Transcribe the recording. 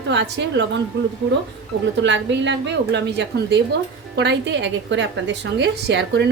তো আছে লবণ হলুদ গুঁড়ো, ওগুলো তো লাগবেই লাগবে। ওগুলো আমি যখন দেবো কড়াইতে এক এক করে আপনাদের সঙ্গে শেয়ার করে।